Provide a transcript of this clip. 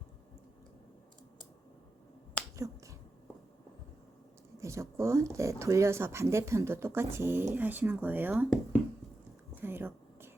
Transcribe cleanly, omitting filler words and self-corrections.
이렇게 되셨고, 이제 돌려서 반대편도 똑같이 하시는 거예요. 자, 이렇게.